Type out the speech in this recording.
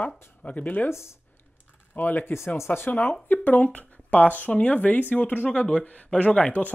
Olha que beleza. Olha que sensacional. E pronto, passo a minha vez e outro jogador vai jogar. Então.